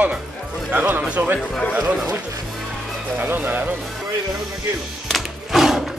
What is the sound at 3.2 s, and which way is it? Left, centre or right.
Speech, right.